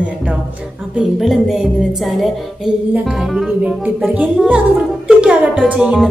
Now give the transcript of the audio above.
കേട്ടോ. അപ്പൊ ഇവളെന്താന്ന് വെച്ചാല് എല്ലാം കഴുകി വെട്ടിപ്പെറുക്കി എല്ലാം അത് വൃത്തിക്കാകട്ടോ ചെയ്യുന്നത്.